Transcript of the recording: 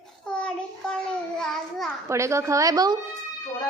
પડેકો ખવાય બહુ?